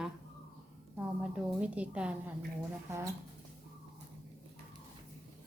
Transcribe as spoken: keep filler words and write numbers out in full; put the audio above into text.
เรามาดูวิธีการหั่นหมูนะคะ